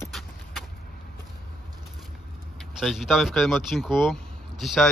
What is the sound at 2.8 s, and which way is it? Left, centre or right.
Speech, centre.